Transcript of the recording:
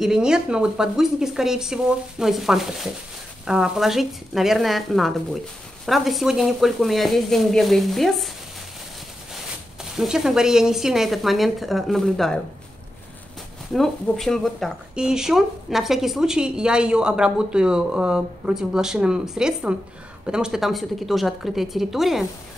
Или нет, но вот подгузники, скорее всего, ну эти памперсы, положить, наверное, надо будет. Правда, сегодня Николька у меня весь день бегает без, но, честно говоря, я не сильно этот момент наблюдаю. Ну, в общем, вот так. И еще, на всякий случай, я ее обработаю противоблошиным средством, потому что там все-таки тоже открытая территория.